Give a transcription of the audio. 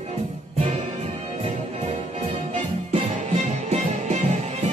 (no speech)